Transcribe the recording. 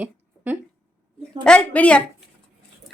হুম? এই বেরিয়ে আয়।